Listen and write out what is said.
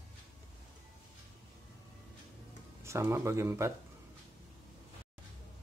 Sama bagi 4.